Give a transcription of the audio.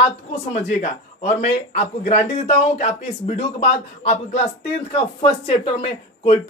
बात को समझिएगा और मैं आपको गारंटी देता हूं कि आपके इस वीडियो के बाद आपको क्लास 10th का फर्स्ट चैप्टर में कोई।